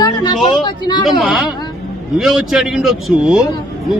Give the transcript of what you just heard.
ఊర్లో ఉండమ్మా, నువ్వే వచ్చి అడిగిండొచ్చు. నువ్వు.